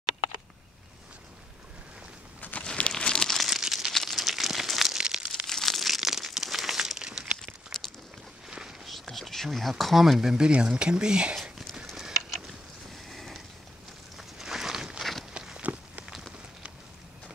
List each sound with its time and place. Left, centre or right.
2.6 s crumpling: centre
3.3 s crumpling: centre
5.0 s crumpling: centre
5.5 s crumpling: centre
8.5 s a sound: centre
9.0 s speech: centre
10.3 s speech: centre
11.3 s a sound: centre
12.9 s mechanisms: centre
14.1 s walk: centre
15.6 s a sound: right